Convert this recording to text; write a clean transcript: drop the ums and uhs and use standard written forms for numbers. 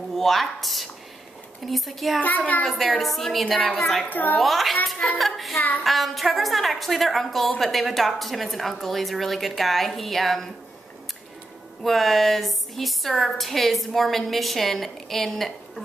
What? And he's like, yeah, someone was there to see me, and then I was like, what? Trevor's not actually their uncle, but they've adopted him as an uncle. He's a really good guy. He served his Mormon mission in